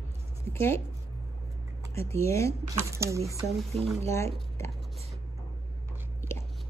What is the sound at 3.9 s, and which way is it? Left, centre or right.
Speech, centre.